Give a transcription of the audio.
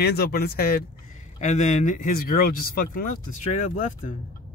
Hands up on his head, and then his girl just fucking left him, straight up left him.